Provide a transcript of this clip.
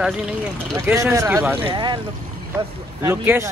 राजी नहीं है, लोकेशन की बात है, बस। लोकेशन।